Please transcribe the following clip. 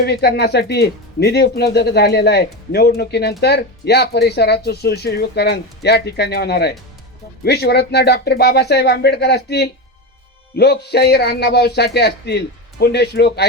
सुशोभीकरणासाठी निधी उपलब्ध झालेला आहे. निवडणुकीनंतर या परिसराचं सुशोभीकरण या ठिकाणी होणार आहे. विश्वरत्न डॉक्टर बाबासाहेब आंबेडकर असतील, लोकशाहीर अण्णाभाऊ साठे असतील, पुण्यश्लोक.